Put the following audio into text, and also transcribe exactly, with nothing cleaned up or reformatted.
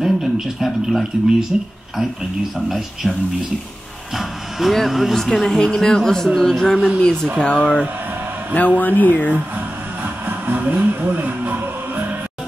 And just happen to like the music, I bring you some nice German music. Yeah, we're just kind of hanging out, listening to the German music hour. No one here. Ole, ole.